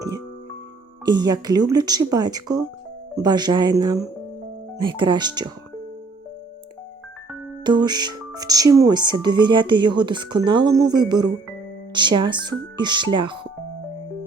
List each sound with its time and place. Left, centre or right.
1.0 s speech: centre
7.6 s speech: centre